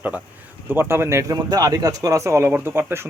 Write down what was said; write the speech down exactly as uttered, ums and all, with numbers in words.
দুপাট্টা হবে নেটের মধ্যে, আরি কাজ করা আছে অল ওভার দুপাট্টা।